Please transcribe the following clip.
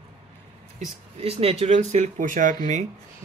इस natural silk पोशाक में।